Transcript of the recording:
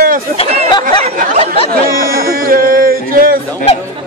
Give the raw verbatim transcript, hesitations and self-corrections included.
S. C H S.